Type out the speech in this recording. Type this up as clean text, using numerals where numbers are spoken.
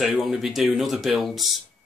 I'm going to be doing other builds.